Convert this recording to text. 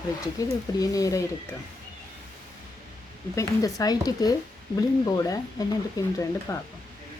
வச்சுக்கு இது இப்படியே நேராக இருக்கும். இப்போ இந்த சைட்டுக்கு விளிம்போட என்னென்னு பின்னுறேன்னு பார்ப்போம்.